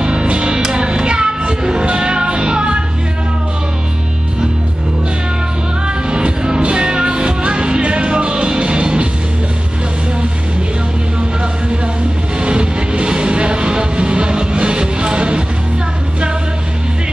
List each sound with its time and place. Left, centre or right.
0.0 s music: right
5.9 s music: right
12.4 s music: right